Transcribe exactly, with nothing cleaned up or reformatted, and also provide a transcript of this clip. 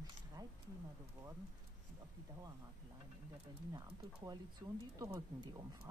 Streitthema geworden und auch die Dauerhakeleien in der Berliner Ampelkoalition, die drücken die Umfragen.